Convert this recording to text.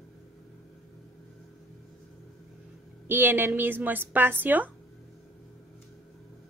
Y en el mismo espacio.